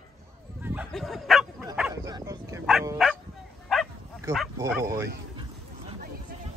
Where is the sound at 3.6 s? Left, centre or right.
Centre.